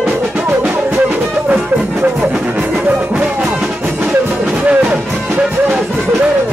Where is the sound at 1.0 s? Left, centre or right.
Right.